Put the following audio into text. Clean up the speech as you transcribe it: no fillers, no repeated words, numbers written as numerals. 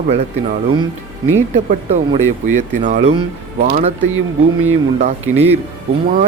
பலத்தினாலும் நீட்டப்பட்ட உம்முடைய புயத்தினாலும் வானத்தையும் பூமியையும் உண்டாக்கினீர். உம்மால்.